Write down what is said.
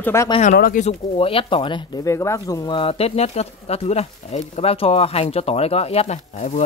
Cho bác bán hàng đó là cái dụng cụ ép tỏi này, để về các bác dùng tết nét các thứ này. Đấy, các bác cho hành cho tỏi đây các bác ép này. Đấy, vừa.